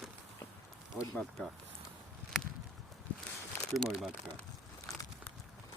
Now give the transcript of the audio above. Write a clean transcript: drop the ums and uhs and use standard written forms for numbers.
Chodź, matka. Trzimaj, matka.